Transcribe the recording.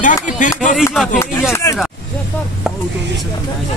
फेरी जा, फेरी जा।